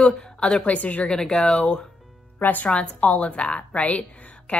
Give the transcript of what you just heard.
Other places you're gonna go, restaurants, all of that, right? Okay.